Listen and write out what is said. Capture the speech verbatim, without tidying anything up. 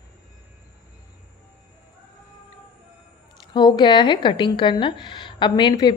हो गया है कटिंग करना। अब मेन।